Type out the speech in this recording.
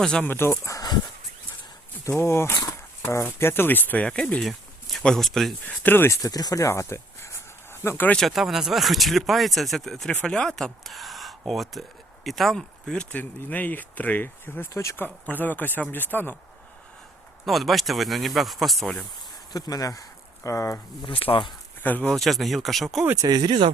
Ми з вами до п'ятилистої акебії. Ой, господи, трилистої, трифоліати. Ну, коротше, там вона зверху тіліпається, це трифоліата. От. І там, повірте, в неї їх три цих листочка. Можливо, якось я вам дістану. Ну, от бачите, видно, ніби як в квасолі. Тут в мене росла така величезна гілка шовковиця, я зрізав.